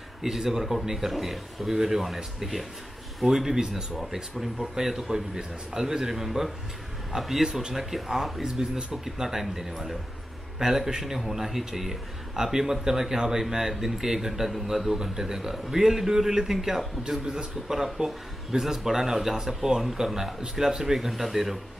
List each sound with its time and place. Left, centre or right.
0.2 s a man's voice: centre